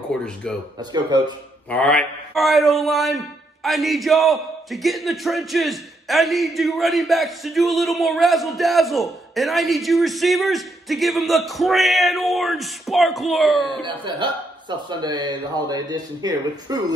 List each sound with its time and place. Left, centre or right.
0.4 s speech: centre
0.7 s speech: centre
1.7 s speech: centre
13.8 s speech: centre